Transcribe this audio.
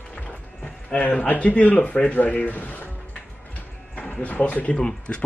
And I keep these in the fridge right here. You're supposed to keep them.